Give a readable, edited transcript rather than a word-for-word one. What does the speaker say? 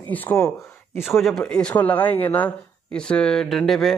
इसको जब इसको लगाएंगे ना इस डंडे पे।